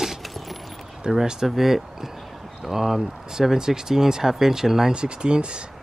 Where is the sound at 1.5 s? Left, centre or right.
Centre.